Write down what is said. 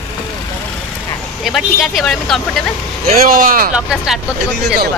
হ্যাঁ, এবার ঠিক আছে, এবার আমি কমফোর্টেবল। এ বাবা, ব্লগটা স্টার্ট করতে করতে যেতে পারবো।